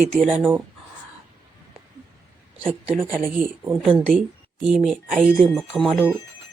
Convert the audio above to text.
స్థితులను శక్తులు కలిగి ఉంటుంది. ఈమె 5 ముఖములు.